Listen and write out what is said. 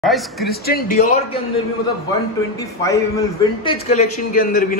Guys Christian Dior के अंदर भी मतलब 125 ml vintage collection के अंदर भी।